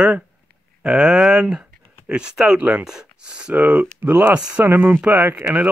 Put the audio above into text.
And it's Stoutland. So the last Sun and Moon pack, and it